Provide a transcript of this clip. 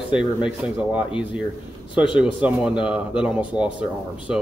Lifesaver, makes things a lot easier, especially with someone that almost lost their arm. So.